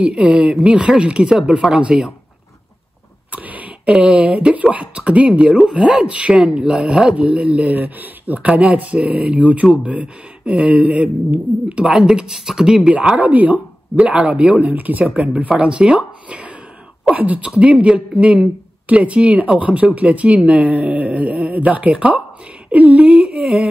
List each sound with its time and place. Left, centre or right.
0.0 s speech: right
3.3 s a sound: right
4.6 s speech: right
7.7 s speech: right
8.5 s speech: right
10.4 s a sound: centre
10.7 s speech: right
11.9 s speech: centre
13.1 s speech: right
16.3 s plop: right
17.1 s speech: right
23.0 s humming: right
23.4 s humming: centre